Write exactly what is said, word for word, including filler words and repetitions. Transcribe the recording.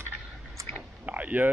Nei,